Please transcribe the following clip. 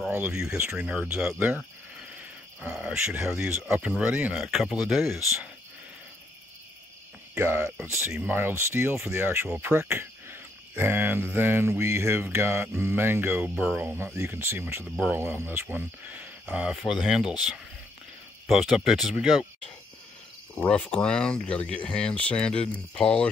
For all of you history nerds out there, I should have these up and ready in a couple of days. Got, let's see, mild steel for the actual prick. And then we have got mango burl. Not that you can see much of the burl on this one, for the handles. Post updates as we go. Rough ground, got to get hand sanded and polished.